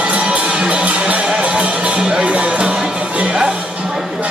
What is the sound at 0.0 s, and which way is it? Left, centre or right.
Music, right.